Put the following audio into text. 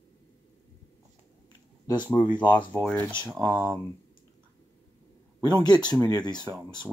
This movie, Lost Voyage, we don't get too many of these films.